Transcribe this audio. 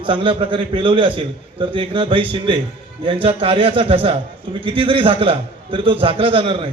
चांगल्या प्रकारे पेलवले असेल तर ते एकनाथभाई शिंदे यांच्या कार्याचा ठसा तुम्ही किती जरी झाकला तरी तो झाकला जाणार नाही.